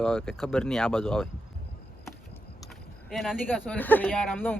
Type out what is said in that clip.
આવે કે ખબર નહીં, આ બાજુ આવે. એ નાંદિકા, સોરી સોરી યાર, આમ તો.